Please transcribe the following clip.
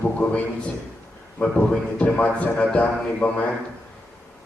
Буковинці, ми повинні триматися на даний момент.